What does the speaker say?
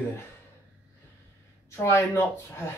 Try and not